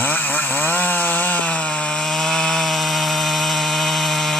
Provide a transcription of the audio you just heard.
(no speech)